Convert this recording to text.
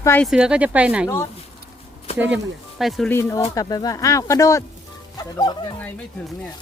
ไปเสือก็จะไปไหนอีก เสือจะไปสุรินทร์โอ้กลับไปว่าอ้าวกระโดด กระโดดยังไงไม่ถึงเนี่ย